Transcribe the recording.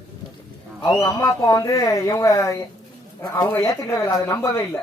அவங்க அம்மா அப்பா வந்து இவங்க அவங்க ஏத்துக்கிடவே இல்லை, அதை நம்பவே இல்லை.